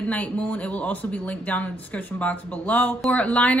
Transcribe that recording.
Midnight Moon. It will also be linked down in the description box below. For liner,